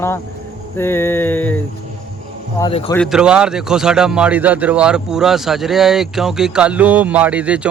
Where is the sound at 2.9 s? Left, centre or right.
Centre.